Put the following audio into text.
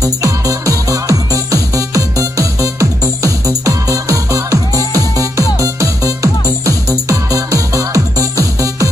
(no speech)